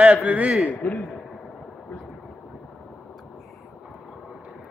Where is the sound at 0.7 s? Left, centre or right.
Left.